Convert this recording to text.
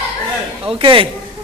Okay.